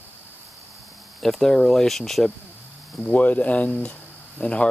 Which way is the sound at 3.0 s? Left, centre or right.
Centre.